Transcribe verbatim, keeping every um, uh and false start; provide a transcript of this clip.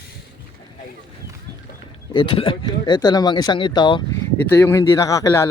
Ito, ito namang isang ito, ito yung hindi nakakilala.